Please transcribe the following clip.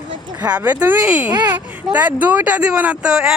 খাবে তুমি? তাই দুইটা দিব না তো।